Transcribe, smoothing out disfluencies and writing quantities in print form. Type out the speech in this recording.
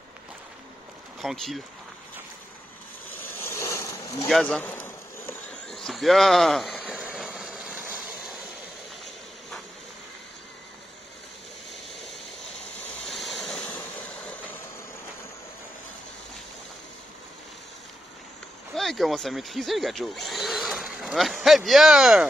Tranquille. Mi-gaz, hein. C'est bien. Ouais, il commence à maîtriser le gadget. Ouais, bien.